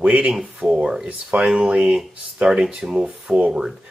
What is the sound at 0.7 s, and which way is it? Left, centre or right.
Speech, right.